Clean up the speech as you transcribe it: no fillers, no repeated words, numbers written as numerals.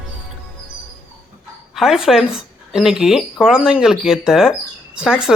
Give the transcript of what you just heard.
Hi friends, இன்றைக்கி குழந்தைங்களுக்கு ஏற்ற ஸ்நாக்ஸ்.